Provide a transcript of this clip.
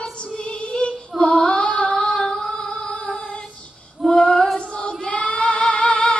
We watch were so